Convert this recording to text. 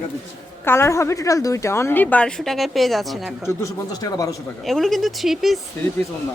দিচ্ছি। কালার হবে টোটাল দুইটা, অনলি 1200 টাকায় পেয়ে যাচ্ছেন এখন। 1450 টাকা, 1200 টাকা। এগুলো কিন্তু three piece. Three piece.